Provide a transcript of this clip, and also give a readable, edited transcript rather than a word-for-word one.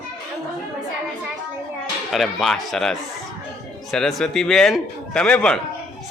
અમૃત મસાલા છાશ લઈને આવી. અરે વાહ, સરસ. સરસ્વતીબેન, તમે પણ?